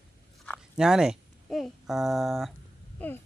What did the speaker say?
ഞാനേ.